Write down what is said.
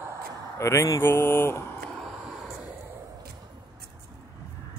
رينجو.